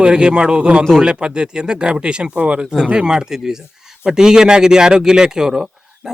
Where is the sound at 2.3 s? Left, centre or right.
Right.